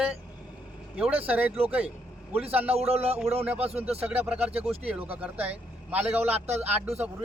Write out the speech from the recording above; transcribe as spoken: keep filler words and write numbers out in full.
एवढे सराईत लोक आहे, पोलिसांना उडवलं उडवण्यापासून तर सगळ्या प्रकारच्या गोष्टी हे लोक करताय. मालेगावला आत्ता आठ दिवसापूर्वी.